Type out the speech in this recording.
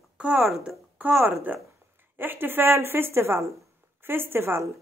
Card، card. احتفال festival، festival.